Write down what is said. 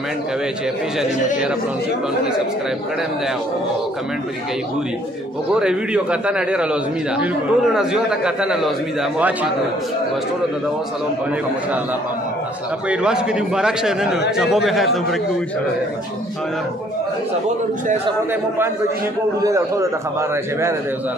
کمنټ کوي چې پیژنې مو چې یاره پلان کې پلان کې سبسکرایب کړم دی او کمنټ پکې کوي ګوري. وګوره ویډیو کتنه ډېره لازمي ده، ټولو نه زیاته کتنه لازمي ده. مو بس ټولو ته د سلام په مخه ماشاءالله په په ایډوانس کې دی مبارک شه، نن سبا به خیر ته مبارک وي. سبا ته وروسته سبا ته مو 5 بجې نه کوو، ټولو ته خبر راشي بیا د.